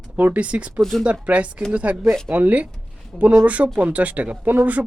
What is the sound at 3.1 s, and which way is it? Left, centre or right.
Speech, centre.